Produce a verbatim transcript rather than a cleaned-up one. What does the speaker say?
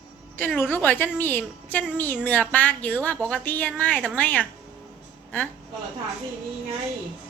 ฉันรู้สึกว่าฉันมีฉันมีเนื้อปากเยอะว่าปกติฉันไม่ทำไมอ่ะ ฮะ ก็เราทาสีนี่ไง